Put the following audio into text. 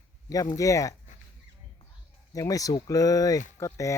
ย่ำแย่ ยังไม่สุกเลยก็แต